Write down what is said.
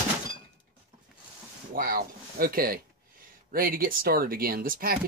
Wow. Okay. Ready to get started again. This package